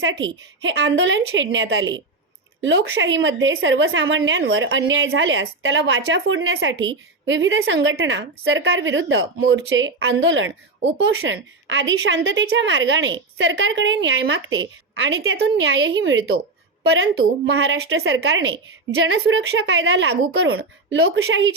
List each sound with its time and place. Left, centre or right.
0.0 s a woman's voice: right